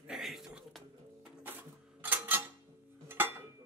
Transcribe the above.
Ei tuu.